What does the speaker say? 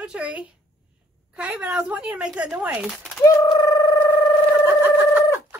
Tree. Craven, I was wanting you to make that noise.